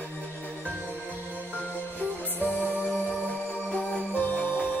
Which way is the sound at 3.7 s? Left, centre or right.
Centre.